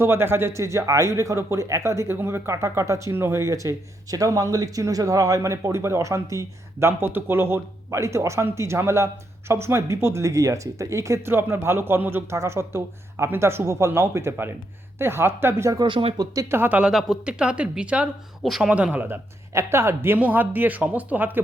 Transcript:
অথবা দেখা যাচ্ছে যে আয়ু রেখার ওপরে একাধিক এরকমভাবে কাটা কাটা চিহ্ন হয়ে গেছে, সেটাও মাঙ্গলিক চিহ্ন হিসেবে ধরা হয়। মানে পরিবারে অশান্তি, দাম্পত্য কোলাহল, বাড়িতে অশান্তি, ঝামেলা, সবসময় বিপদ লেগেই আছে। তাই এই ক্ষেত্রেও আপনার ভালো কর্মযোগ থাকা সত্ত্বেও আপনি তার শুভ ফল নাও পেতে পারেন। তাই হাতটা বিচার করার সময় প্রত্যেকটা হাত আলাদা, প্রত্যেকটা হাতের বিচার ও সমাধান আলাদা। একটা ডেমো হাত দিয়ে সমস্ত হাতকে।